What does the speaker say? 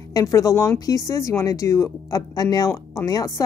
And for the long pieces, you want to do a nail on the outside.